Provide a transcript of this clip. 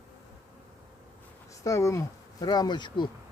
Ставимо рамочку.